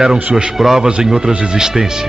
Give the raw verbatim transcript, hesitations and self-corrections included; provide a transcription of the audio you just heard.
Suas provas em outras existências.